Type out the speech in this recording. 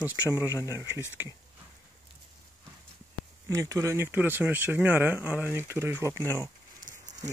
Są z przemrożenia już listki. Niektóre są jeszcze w miarę, ale niektóre już łapnęło.